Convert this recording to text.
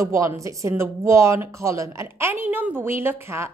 The ones, it's in the one column. And any number we look at,